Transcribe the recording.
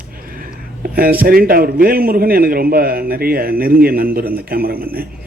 சரின்ட்டு அவர் வேல்முருகன் எனக்கு ரொம்ப நிறைய நெருங்கிய நண்பர், அந்த கேமராமேனு.